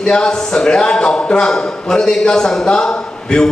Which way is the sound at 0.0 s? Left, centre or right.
Centre.